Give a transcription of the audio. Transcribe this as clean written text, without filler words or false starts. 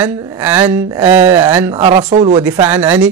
عن الرسول ودفاعا عن.